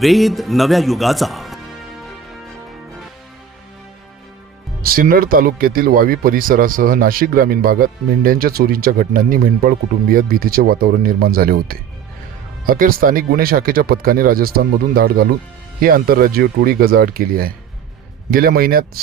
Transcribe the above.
वेध नव्या युगाचा. सिन्नर तालुक्यातील वावी परिसरासह नाशिक ग्रामीण भागात मेंढ्यांच्या चोरीच्या घटनांनी मेंढपाळ कुटुंबियात भीतीचे वातावरण निर्माण झाले होते. अखेर स्थानिक गुन्हे शाखेच्या पथकाने राजस्थानमधून धाड घालून ही आंतरराज्यीय टोळी गजाआड केली आहे. गेल्या महिन्यात.